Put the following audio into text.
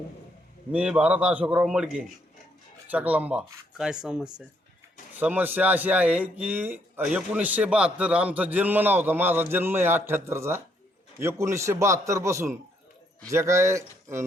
मी भारत अशोकराव मडके, चकलंबा. काय समस्या आहे? समस्या अशी आहे की 1972 आमचा जन्म नव्हता, माझा जन्म आहे 78चा. 1972पासून जे काय.